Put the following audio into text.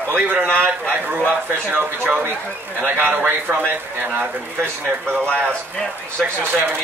Believe it or not, I grew up fishing Okeechobee, and I got away from it, and I've been fishing it for the last 6 or 7